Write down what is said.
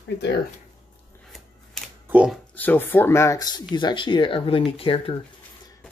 Right there. Cool. So Fort Max, he's actually a really neat character.